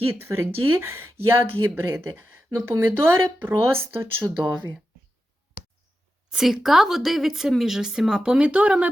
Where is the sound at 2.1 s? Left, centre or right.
Right.